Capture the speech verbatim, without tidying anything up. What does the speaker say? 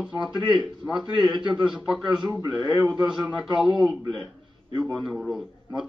Смотри, смотри, я тебе даже покажу, бля. Я его даже наколол, бля. Ёбаный в рот. Смотри.